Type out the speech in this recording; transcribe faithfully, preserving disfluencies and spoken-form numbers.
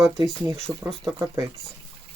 Той сніг, що просто капець.